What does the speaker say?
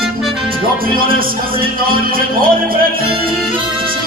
Yo pido les cabrito, llegó.